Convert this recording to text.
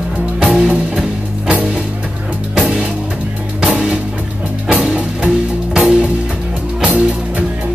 (no speech)